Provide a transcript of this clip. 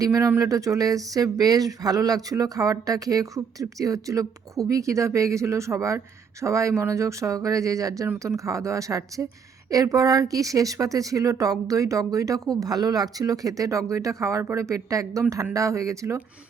ডিমের অমলেটও চলে এসেছে। বেশ ভালো লাগছিলো খাবারটা খেয়ে, খুব তৃপ্তি হচ্ছিলো, খুবই খিদা পেয়ে গেছিলো সবার। সবাই মনোযোগ সহকারে যে যার যার মতন খাওয়া দাওয়া সারছে। এরপর আর কি শেষ পাতে ছিল টক দই। টক দইটা খুব ভালো লাগছিলো খেতে। টক দইটা খাওয়ার পরে পেটটা একদম ঠান্ডা হয়ে গেছিলো।